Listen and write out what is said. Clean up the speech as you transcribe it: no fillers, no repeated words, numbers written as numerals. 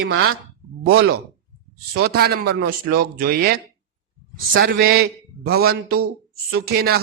બોલો. ચોથા નંબરનો શ્લોક જોઈએ. સર્વે ભવંતુ સુખિનઃ.